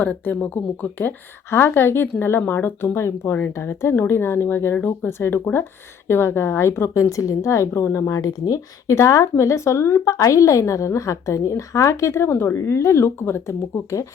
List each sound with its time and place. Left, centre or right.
0.0 s a woman's voice: left
8.1 s a woman's voice: left